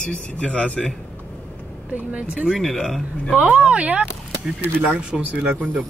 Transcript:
Süß die Terrasse. Welche meinst du? Die grüne da. Oh, ja. Wie Pippi Langstrumpf Villa Kunterbunt.